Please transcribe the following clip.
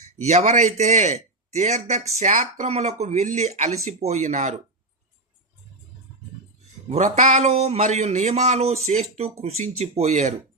ఎవరైతే తీర్థక్షేత్రములకు వెళ్ళి అలసిపోయినారు, వ్రతాలు మరియు నియమాలు చేస్తూ కృషించిపోయారు.